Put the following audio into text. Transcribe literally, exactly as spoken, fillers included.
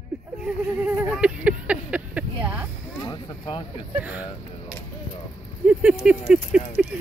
Yeah. Once the punk gets wet, it'll go.